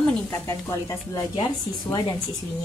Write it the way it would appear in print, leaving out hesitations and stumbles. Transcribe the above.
Meningkatkan kualitas belajar siswa dan siswinya.